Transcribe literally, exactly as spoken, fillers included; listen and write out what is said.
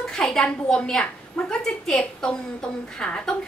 ไขดันบวมเนี่ยมันก็จะเจ็บตรงตรงขาต้น